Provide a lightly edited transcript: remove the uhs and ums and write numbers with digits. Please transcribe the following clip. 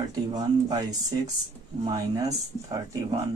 31/6 minus 31।